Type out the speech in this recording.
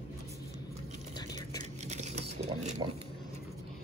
This is the one you want.